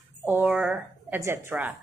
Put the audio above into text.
or etc.